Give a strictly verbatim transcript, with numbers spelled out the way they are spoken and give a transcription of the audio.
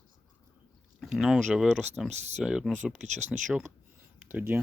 Ну, вже виростемо з цієї однозубки чесничок, тоді.